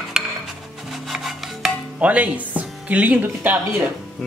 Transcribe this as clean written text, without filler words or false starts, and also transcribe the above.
Olha isso, que lindo que tá, Bira.